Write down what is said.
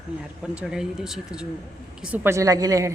હાર પણ ચડાવી દીધો છે. તો જો કિસુ, પજે લાગી લે હેડ.